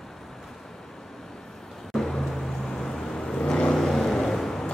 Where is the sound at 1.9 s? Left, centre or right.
Centre.